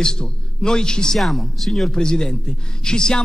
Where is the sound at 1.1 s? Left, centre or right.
Centre.